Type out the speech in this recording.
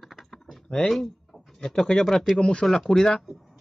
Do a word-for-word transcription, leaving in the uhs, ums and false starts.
¿Veis? Esto es que yo practico mucho en la oscuridad.